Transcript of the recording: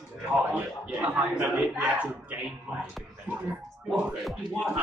Oh, yeah. But the actual gameplay, the competitive.